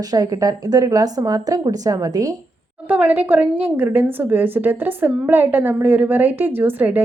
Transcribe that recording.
ഫ്രഷായി കിട്ടാൻ ഇതൊരു ഗ്ലാസ് മാത്രം കുടിച്ചാൽ മതി. അപ്പോൾ വളരെ കുറഞ്ഞ ഇൻഗ്രീഡിയൻസ് ഉപയോഗിച്ചിട്ട് എത്ര സിമ്പിളായിട്ടാണ് നമ്മൾ ഈ ഒരു variety juice ready.